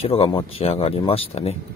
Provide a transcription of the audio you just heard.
白が持ち上がりましたね。